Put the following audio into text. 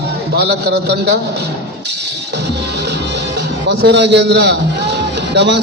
ಬಾಲಕರ ತಂಡ, ಬಸವರಾಜೇಂದ್ರ.